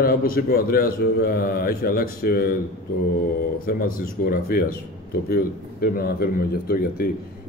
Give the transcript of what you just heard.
Όπως είπε ο Ανδρέας, βέβαια έχει αλλάξει και το θέμα της δισκογραφίας, το οποίο πρέπει να αναφέρουμε γι' αυτό, γιατί.